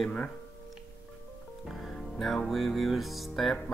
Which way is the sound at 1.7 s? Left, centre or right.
Centre.